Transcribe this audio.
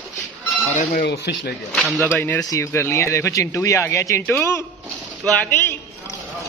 अरे मैं वो फिश लेके हमजा भाई ने रिसीव कर लिया। देखो चिंटू भी आ गया। चिंटू तो आ गई।